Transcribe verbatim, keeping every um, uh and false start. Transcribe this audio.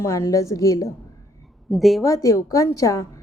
मानलंच गेलं. देवादेवकांच्या.